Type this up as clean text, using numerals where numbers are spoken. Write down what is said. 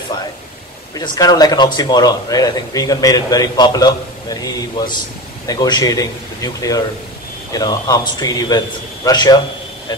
Which is kind of like an oxymoron, right? I think Reagan made it very popular when he was negotiating the nuclear, arms treaty with Russia. And